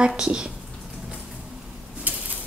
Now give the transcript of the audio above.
Aqui.